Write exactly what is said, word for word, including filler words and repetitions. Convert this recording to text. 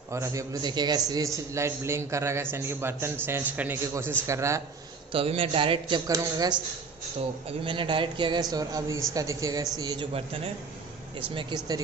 और अभी आप लोग देखिएगा series light blink कर रहा है, यानी कि बर्तन सेंस करने की कोशिश कर रहा है। तो अभी मैं डायरेक्ट जब करूँगा गैस, तो अभी मैंने डायरेक्ट किया गैस, और अब इसका देखिएगा ये जो बर्तन है इसमें किस तरीके।